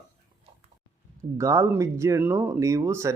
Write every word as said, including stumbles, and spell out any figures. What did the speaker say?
ಗಾಲ್ ಮಿಜ್ಜನ್ನು ನೀವು.